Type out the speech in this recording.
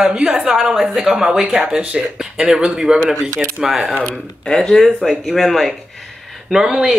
You guys know I don't like to take off my wig cap and shit. And it really be rubbing up against my edges. Like even like normally